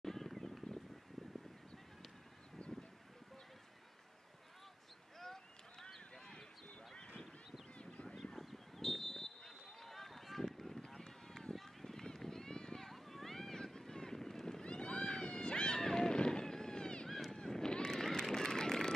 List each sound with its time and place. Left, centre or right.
0.0 s a sound: centre
5.2 s a sound: centre
7.8 s honk: left
8.4 s a sound: centre
10.9 s run: centre
11.5 s run: centre
12.9 s vehicle: centre
13.7 s boat: left
14.6 s run: left
15.0 s vehicle: left
15.8 s a sound: left
17.3 s run: centre
18.3 s vehicle: centre